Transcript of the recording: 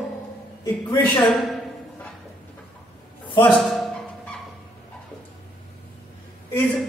Equation first is